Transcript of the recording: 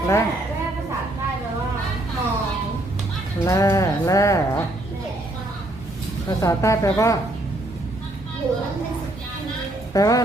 แรง แร่ภาษาใต้แปลว่าหนอง แร่แร่เหรอ ภาษาใต้แปลว่า แปลว่า